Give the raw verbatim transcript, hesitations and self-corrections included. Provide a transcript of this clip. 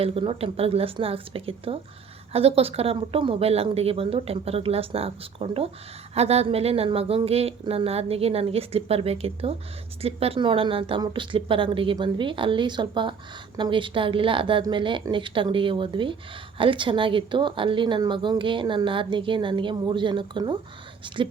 ಮೊಬೈಲ್ಗೂ temper ಗ್ಲಾಸ್ನ ಹಾಕ್ಸ್ಬೇಕಿತ್ತು. ಅದಕ್ಕೋಸ್ಕರ ಅಂದ್ಬಿಟ್ಟು mobile ಅಂಗಡಿಗೆ ಬಂದು ಟೆಂಪರ್ ಗ್ಲಾಸ್ನ ಹಾಕಿಸ್ಕೊಂಡು, ಅದಾದಮೇಲೆ ನನ್ನ ಮಗನಿಗೆ, ನನ್ನ ನಾದಿನಿಗೆ, ನನಗೆ ಸ್ಲಿಪ್ಪರ್ ಬೇಕಿತ್ತು. ಸ್ಲಿಪ್ಪರ್ ನೋಡೋಣ ಅಂತ ಅಂದ್ಬಿಟ್ಟು ಸ್ಲಿಪ್ಪರ್ ಅಂಗಡಿಗೆ ಬಂದ್ವಿ. ಅಲ್ಲಿ ಸ್ವಲ್ಪ ನಮಗೆ ಇಷ್ಟ ಆಗಲಿಲ್ಲ. ಅದಾದಮೇಲೆ ನೆಕ್ಸ್ಟ್ ಅಂಗಡಿಗೆ ಹೋದ್ವಿ. ಅಲ್ಲಿ ಚೆನ್ನಾಗಿತ್ತು. ಅಲ್ಲಿ ನನ್ನ ಮಗನಿಗೆ, ನನ್ನ ನಾದಿನಿಗೆ, ನನಗೆ ಮೂರು ಜನಕ್ಕೂ ಸ್ಲಿಪ್.